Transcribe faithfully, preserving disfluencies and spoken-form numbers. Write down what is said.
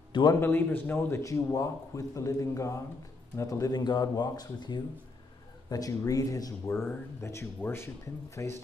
Do unbelievers know that you walk with the living God, and that the living God walks with you? That you read His Word, that you worship Him face